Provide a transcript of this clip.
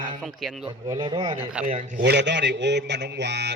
ส่งเคียงอยู่ โอละนอนี่ นะครับ ไปยัง โอละนอนี่โอนบ้านหนองหว้า